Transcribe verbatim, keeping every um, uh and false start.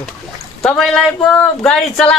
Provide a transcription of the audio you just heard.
तपाईँलाई पो गाडी चला।